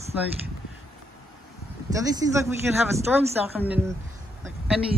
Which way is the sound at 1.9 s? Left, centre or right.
Centre.